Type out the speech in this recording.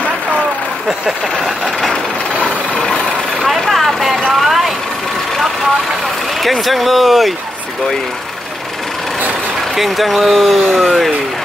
มาส่ง ขายป่า800เราพอมาส่งนี้ เก่งจังเลย すごい。 เก่งจังเลย。